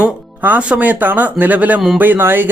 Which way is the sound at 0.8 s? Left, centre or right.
Right.